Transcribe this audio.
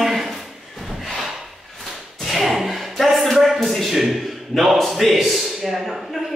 10. That's the rack position, not this. Yeah, not here.